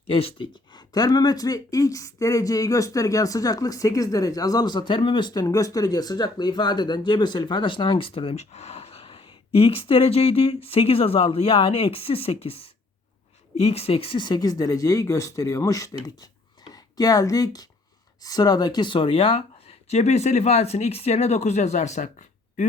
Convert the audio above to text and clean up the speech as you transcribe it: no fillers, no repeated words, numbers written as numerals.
Geçtik. Termometre x dereceyi gösterirken sıcaklık 8 derece azalırsa termometrenin göstereceği sıcaklığı ifade eden cebirsel ifade aşağıda hangisidir demiş. X dereceydi. 8 azaldı. Yani eksi 8. X eksi 8 dereceyi gösteriyormuş dedik. Geldik sıradaki soruya. Cebirsel ifadesini x yerine 9 yazarsak.